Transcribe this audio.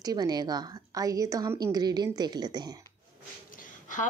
बनेगा। आइए तो हम इंग्रेडिएंट देख लेते हैं। हाफ।